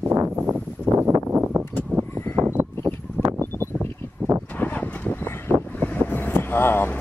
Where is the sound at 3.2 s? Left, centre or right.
Right.